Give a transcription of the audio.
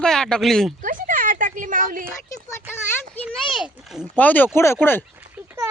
काय अटकली? कशी काय अटकली माऊली? पाहू दे, कुठे कुठे?